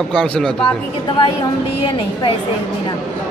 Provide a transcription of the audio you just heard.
आप कहाँ से लाते थे? बाकी की दवाई हम लिए नहीं पैसे बिना।